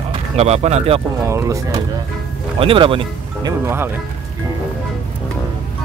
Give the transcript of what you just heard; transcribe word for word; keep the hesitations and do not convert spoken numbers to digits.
Nggak apa-apa, nanti aku mau lulus dulu. Oh, ini berapa nih? Ini lebih mahal ya.